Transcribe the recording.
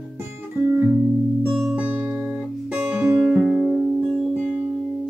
(no speech)